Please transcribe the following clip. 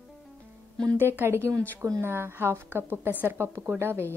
ముందే కడిగి ఉంచుకున్న హాఫ్ కప్పు పెసరపప్పు కూడా వేయండి.